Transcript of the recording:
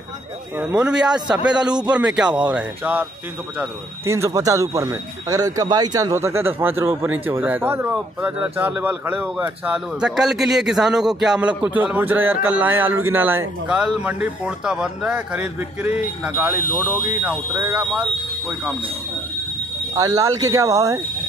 मोनू भी आज सफेद आलू ऊपर में क्या भाव रहे? 350 रुपये। 350 ऊपर में। अगर बाई चांस हो सकता है 10-5 रुपये ऊपर नीचे हो जाए तो। 5 रुपये पता चला 4 लेवल खड़े हो गए, अच्छा आलू है। अच्छा, कल के लिए किसानों को क्या मतलब कुछ लोग पूछ रहे हैं यार कल लाएं आलू की ना लाएं? कल मंडी पूर्णतः बंद है, खरीद बिक्री ना गाड़ी लोड होगी ना उतरेगा माल, कोई काम नहीं होगा। आज लाल के क्या भाव है?